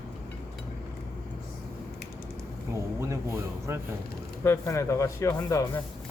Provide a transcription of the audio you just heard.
이거 오븐에 구워요? 후라이팬에 구워요? 프라이팬에다가 sear한 다음에.